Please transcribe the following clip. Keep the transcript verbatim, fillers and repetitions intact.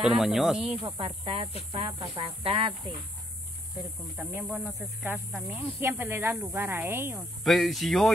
Por mañoso. Mi hijo, apartate, papá, apartate. Pero como también vos no haces caso también, siempre le das lugar a ellos. Pero si yo...